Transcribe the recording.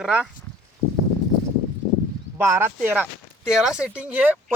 11, 12, 13, 13 setting हे.